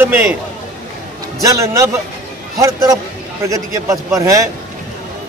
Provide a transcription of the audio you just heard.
में जल नभ हर तरफ प्रगति के पथ पर है।